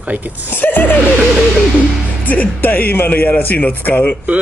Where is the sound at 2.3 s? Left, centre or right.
Left.